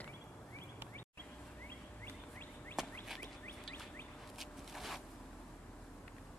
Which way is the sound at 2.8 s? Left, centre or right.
Centre.